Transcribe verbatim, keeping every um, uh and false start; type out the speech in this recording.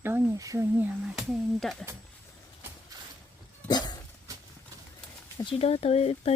Đó nhà sửa nhà mà thêm đợi. Chỉ đó tôi.